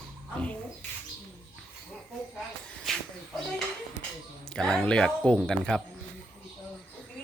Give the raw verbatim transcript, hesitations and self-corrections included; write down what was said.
นี่ กำลังเลือกกุ้งกันครับ